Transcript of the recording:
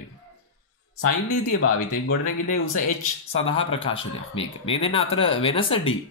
Sign නීතිය භාවිතයෙන් ගොඩනැගිල්ලේ උස h සඳහා ප්‍රකාශනයක් මේක. මේ දෙන්න අතර වෙනස d.